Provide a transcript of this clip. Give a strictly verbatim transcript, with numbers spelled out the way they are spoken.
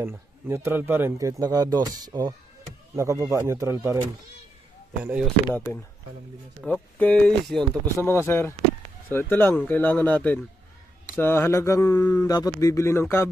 Neutral pa rin kahit naka dos, oh. Nakababa, neutral pa rin. Yan, ayusin natin. Okay, yun, tapos na mga sir. So ito lang kailangan natin. Sa halagang dapat bibili ng cab.